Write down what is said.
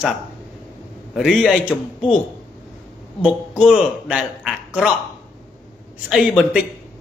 សត្វរីឯចំពោះបុគ្គលដែលអាក្រក់ស្អីបន្តិច។